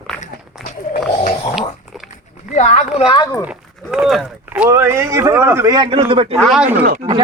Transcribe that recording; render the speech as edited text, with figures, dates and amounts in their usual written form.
আগুন আগুন। ও এই অ্যাঙ্গেল।